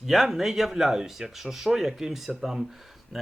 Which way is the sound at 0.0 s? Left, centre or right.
Centre.